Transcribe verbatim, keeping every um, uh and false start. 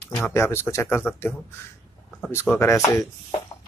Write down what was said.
यहाँ पे आप इसको चेक कर सकते हो। अब इसको अगर ऐसे।